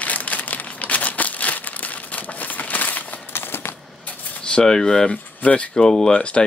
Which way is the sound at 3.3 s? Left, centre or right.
Left.